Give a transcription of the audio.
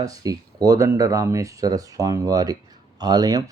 శ్రీ కోదండరామేశ్వర స్వామివారి ఆలయం.